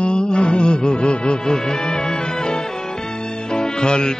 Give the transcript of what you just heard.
갈.